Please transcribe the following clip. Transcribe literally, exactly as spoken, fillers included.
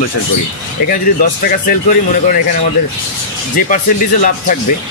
করি। এখানে যদি দশ টাকা সেল করি, মনে করেন এখানে আমাদের যে পার্সেন্টেজে লাভ থাকবে।